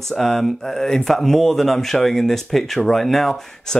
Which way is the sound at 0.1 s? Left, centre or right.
Centre.